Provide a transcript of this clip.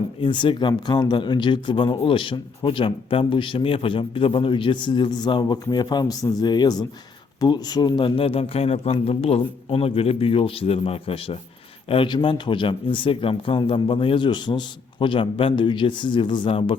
Instagram kanalından öncelikle bana ulaşın. Hocam ben bu işlemi yapacağım. Bir de bana ücretsiz yıldızname bakımı yapar mısınız diye yazın. Bu sorunlar nereden kaynaklandığını bulalım. Ona göre bir yol çizelim arkadaşlar. Ercüment Hocam Instagram kanalından bana yazıyorsunuz. Hocam ben de ücretsiz yıldızname bakımı